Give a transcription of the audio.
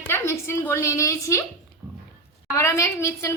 একটা mixing bowl নিয়ে নিয়েছি। আবার আমি এক মিক্সিং।